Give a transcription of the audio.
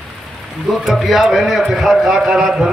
दू तकिया भेने देखा का करा।